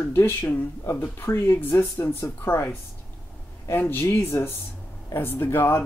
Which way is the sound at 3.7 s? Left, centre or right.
Left.